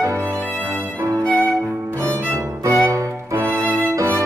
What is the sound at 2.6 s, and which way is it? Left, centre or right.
Music, right.